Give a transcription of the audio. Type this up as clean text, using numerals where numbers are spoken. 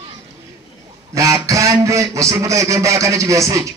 Nakande gose motagete mbakane chibesa echio.